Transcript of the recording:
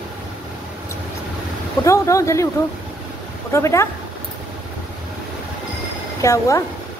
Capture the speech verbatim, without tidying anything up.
उठो उठो जल्दी उठो, उठो बेटा। क्या हुआ?